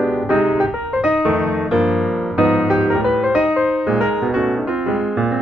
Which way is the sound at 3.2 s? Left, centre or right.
Right.